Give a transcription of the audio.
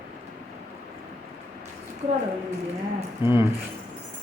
சுக்கரால. ம்.